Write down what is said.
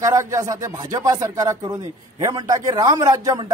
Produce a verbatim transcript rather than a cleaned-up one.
सरकाराक जे आसा ते भाजपा सरकाराक करूनय हे म्हणटा की राम राज्य म्हणटा.